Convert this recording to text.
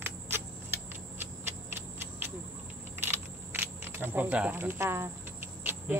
ทำความสะอาดก่อน ใส่จานตา